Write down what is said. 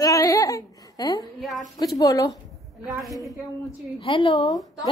हैं? कुछ बोलो। हेलो।